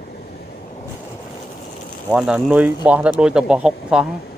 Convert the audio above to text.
គ្រាន់តែនុយបោះទៅដូចទៅប្រហុកសោះ។